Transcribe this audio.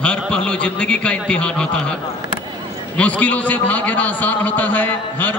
हर पहलू जिंदगी का इम्तिहान होता है, मुश्किलों से भाग जाना आसान होता है। हर।